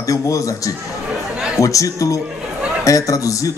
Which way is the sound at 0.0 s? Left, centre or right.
Left.